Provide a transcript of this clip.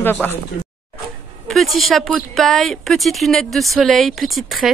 On va voir. Petit chapeau de paille, petite lunette de soleil, petite tresse.